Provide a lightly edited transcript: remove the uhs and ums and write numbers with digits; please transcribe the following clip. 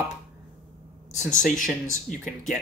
Sensations you can get.